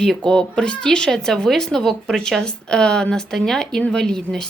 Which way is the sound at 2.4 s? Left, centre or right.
Left.